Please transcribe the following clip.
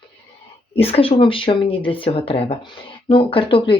І скажу вам, що мені для цього треба. Ну, картоплю,